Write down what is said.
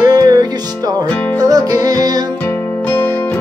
Where you start again.